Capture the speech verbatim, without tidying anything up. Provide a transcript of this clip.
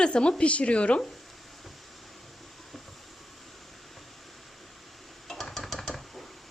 Pırasamı pişiriyorum.